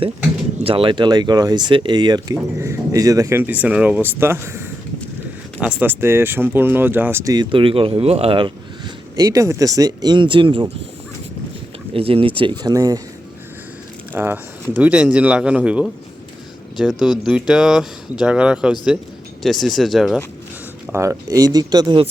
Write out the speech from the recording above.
ঝালাই টালাই করা হয়েছে এই আর কি। এই যে দেখেন পিছনের অবস্থা, আস্তে আস্তে সম্পূর্ণ জাহাজটি তৈরি করা হইব। আর এইটা হইতেছে ইঞ্জিন রুম। এই যে নিচে এখানে দুইটা ইঞ্জিন লাগানো হইব, যেহেতু দুইটা জায়গা রাখা হয়েছে চেসিসের জায়গা। আর এই দিকটাতে হচ্ছে।